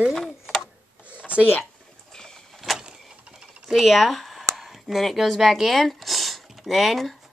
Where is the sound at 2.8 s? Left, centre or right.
Right.